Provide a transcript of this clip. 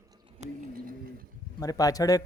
મારી પાછળ એક.